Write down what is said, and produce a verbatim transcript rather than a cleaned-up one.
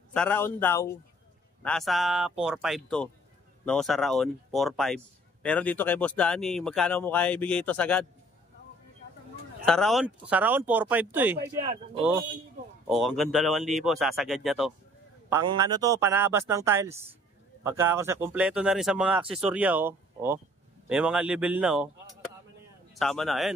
Sa Raon daw, nasa four five to. No, sa Raon, four five. Pero dito kay Boss Danny, magkano mo kaya ibigay ito sagad? Sa Raon, sa Raon four five to eh. Oh. Oh, hanggang dalawang libo sasagad niya to. Pang ano to, panabas ng tiles. Pagka ako sa kumpleto na rin sa mga aksesorya oh. Oh. May mga level na oh. Sama na. Ayan.